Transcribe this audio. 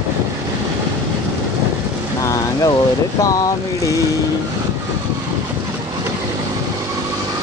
நாங்கள் ஒரு காமெடி.